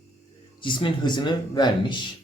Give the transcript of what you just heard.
Cismin hızını vermiş.